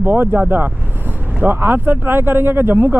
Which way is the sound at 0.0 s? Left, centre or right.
Right.